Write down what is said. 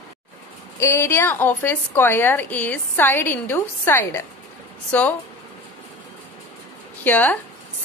Area of a square is side into side. So here